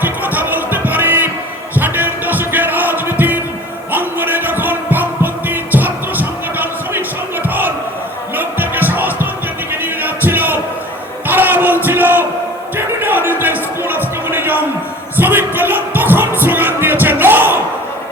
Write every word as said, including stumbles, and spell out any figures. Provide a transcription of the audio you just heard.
কথা বলতে পারি। ষাটের দশকের রাজনীতির অঙ্গনে যখন বামপন্থী ছাত্র সংগঠন, শ্রমিক সংগঠন লোকদেরকে সমাজতন্ত্রের দিকে নিয়ে যাচ্ছিল, তারা বলছিল, "Trade union is the school of communism." শ্রমিক কল্যাণ তখন স্লোগান দিয়েছে, নো।